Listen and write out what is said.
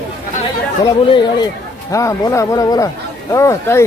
चला बोले गाडी. हां, बोला बोला बोला. हो ताई.